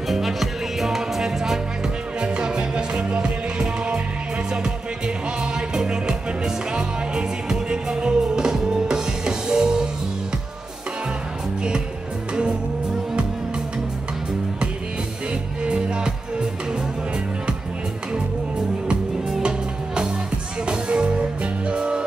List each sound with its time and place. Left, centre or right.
0.1 s music: centre
5.0 s music: centre
15.6 s music: centre
19.3 s music: centre